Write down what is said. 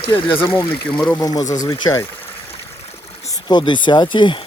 Для замовників ми робимо зазвичай 110.